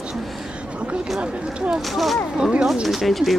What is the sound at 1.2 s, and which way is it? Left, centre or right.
Speech, centre.